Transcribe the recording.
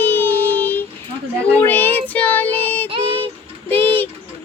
উড়ে চলে দিক দিক।